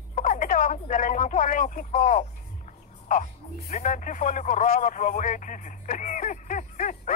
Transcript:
U kha ḓi tovha musidzana, ndi muthu wa 94. Ah, ḽi 94 ḽi khou rwa vhathu vha vho 80s.